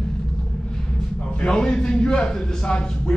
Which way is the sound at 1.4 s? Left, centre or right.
Centre.